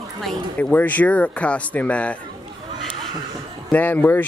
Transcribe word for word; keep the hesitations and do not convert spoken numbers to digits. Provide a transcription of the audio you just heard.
Hey, where's your costume at? Nan, where's